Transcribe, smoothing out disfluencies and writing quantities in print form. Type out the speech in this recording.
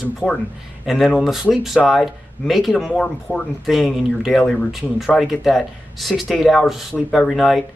Important. And then on the sleep side, make it a more important thing in your daily routine. Try to get that 6 to 8 hours of sleep every night.